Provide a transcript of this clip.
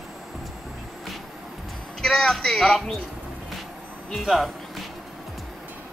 কিরে আতিক? স্যার আপনি, জি স্যার।